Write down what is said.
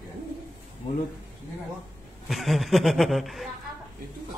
Mulut. Itu.